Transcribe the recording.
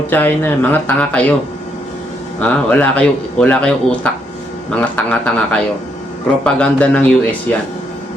China. Mga tanga kayo. Ha? Wala kayo utak. Mga tanga-tanga kayo. Propaganda ng US yan.